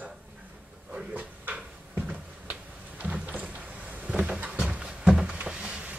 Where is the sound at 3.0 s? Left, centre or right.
Right.